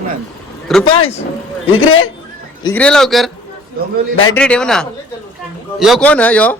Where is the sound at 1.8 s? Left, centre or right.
Left.